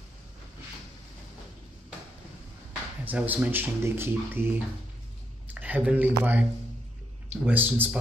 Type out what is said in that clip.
As I was mentioning, they keep the heavenly vibe Western Spa.